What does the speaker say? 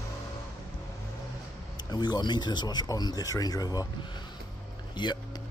And we got a maintenance watch on this Range Rover. Yep.